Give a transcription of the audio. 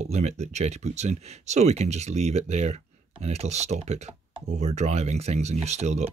Limit that Jeti puts in, so we can just leave it there and it'll stop it overdriving things, and you've still got